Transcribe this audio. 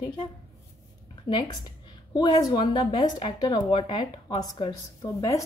ठीक है। Next, who has won the best actor award at Oscars? तो best